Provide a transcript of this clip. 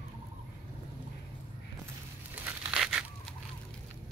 (no speech)